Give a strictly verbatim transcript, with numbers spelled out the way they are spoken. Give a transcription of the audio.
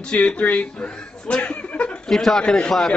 Two, three. Keep talking and clapping.